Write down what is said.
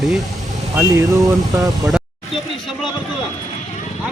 ಅಲ್ಲಿ ಇರುವಂಥ ಬಡ ಪ್ರತಿಯೊಬ್ಬರಿಗೆ ಸಂಬಳ ಬರ್ತದ.